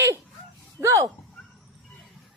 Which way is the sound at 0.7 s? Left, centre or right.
Right.